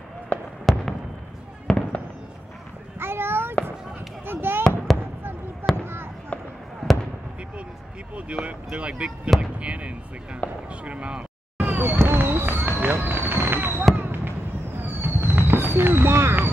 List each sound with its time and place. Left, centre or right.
0.3 s fireworks: left
0.7 s fireworks: centre
3.0 s a sound: right
4.3 s fireworks: right
4.9 s fireworks: centre
5.8 s fireworks: right
6.3 s fireworks: left
8.3 s speech: right
10.4 s speech: left
10.9 s speech: right
11.6 s fireworks: right
12.0 s fireworks: right